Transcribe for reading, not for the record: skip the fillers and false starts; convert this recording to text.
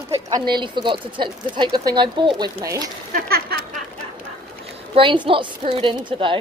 I nearly forgot to take the thing I bought with me. Brain's not screwed in today.